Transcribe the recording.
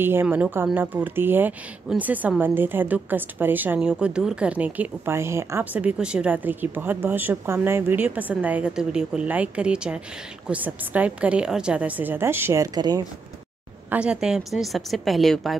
है, मनोकामना पूर्ति है, उनसे संबंधित है, दुख कष्ट परेशानियों को दूर करने के उपाय हैं। आप सभी को शिवरात्रि की बहुत बहुत शुभकामनाएं। वीडियो पसंद आएगा तो वीडियो को लाइक करिए, चैनल को सब्सक्राइब करें और ज़्यादा से ज़्यादा शेयर करें। आ जाते हैं अपने सबसे पहले उपाय।